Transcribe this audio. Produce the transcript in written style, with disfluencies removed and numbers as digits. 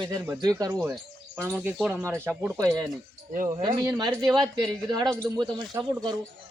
છે ને બધુંય કરવું હોય, પણ અમને કે કોણ અમારે સપોર્ટ કોઈ હે નહીં. એવું હે? તમે એને મારી રીતે વાત કરી, કીધું હાડો, કીધું હું તમને સપોર્ટ કરું.